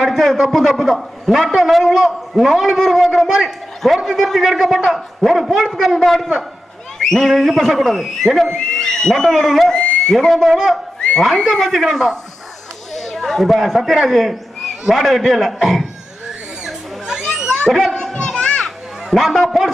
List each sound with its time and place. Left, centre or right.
0.0 s a man's voice: centre
16.6 s a sound: centre
17.7 s a man's voice: centre
18.0 s children playing: centre
19.1 s a man's voice: centre